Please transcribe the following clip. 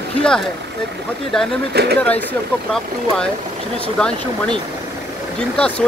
किया है। एक बहुत ही dynamic leader ICF को प्राप्त हुआ है, श्री सुधांशु मणि, जिनका।